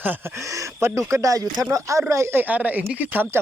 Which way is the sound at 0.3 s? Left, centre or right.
Right.